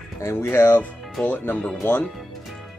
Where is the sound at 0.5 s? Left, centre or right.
Left.